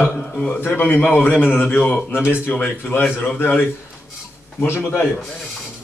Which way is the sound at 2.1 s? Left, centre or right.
Left.